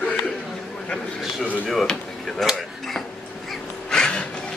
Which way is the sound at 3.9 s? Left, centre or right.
Centre.